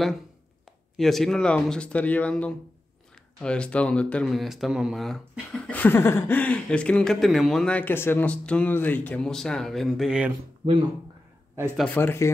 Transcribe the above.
Y así nos la vamos a estar llevando. A ver hasta dónde termina esta mamada. Es que nunca tenemos nada que hacer. Nosotros nos dedicamos a vender. Bueno, a estafar gente.